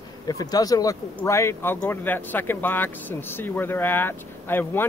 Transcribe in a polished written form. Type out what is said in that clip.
If it doesn't look right, I'll go to that second box and see where they're at. I have one.